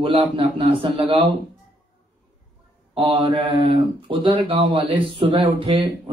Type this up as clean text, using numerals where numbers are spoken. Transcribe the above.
बोला अपना अपना आसन लगाओ। और उधर गांव वाले सुबह उठे।